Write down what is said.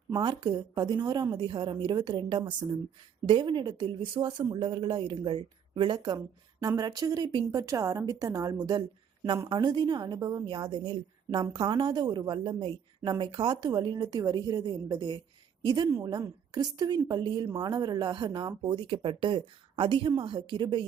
Mark 11ஆம் அதிகாரம் 22ஆம் வசனம். தேவனிடத்தில் விசுவாசம் உள்ளவர்களாயிருங்கள். விளக்கம்: நம் இரட்சகரை பின்பற்ற ஆரம்பித்த நாள் முதல் நம் அனுதின அனுபவம் யாதெனில், நாம் காணாத ஒரு வல்லமை நம்மை காத்து வழிநடத்தி வருகிறது என்பதே. இதன் மூலம் கிறிஸ்துவின் பள்ளியில் மாணவர்களாக நாம் போதிக்கப்பட்டு அதிகமாக கிருபை.